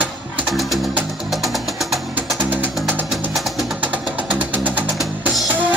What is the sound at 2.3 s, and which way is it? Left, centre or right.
Music, right.